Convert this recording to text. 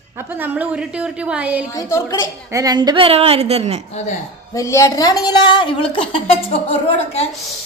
അപ്പൊ നമ്മൾ ഉരുട്ടി ഉരുട്ടി വായയിലേക്ക് രണ്ടുപേരെ വാരി തരണേ. അതെ, വലിയേട്ടനാണെങ്കിലാ ഇവൾക്ക് ചോറ് കൊടുക്കാൻ.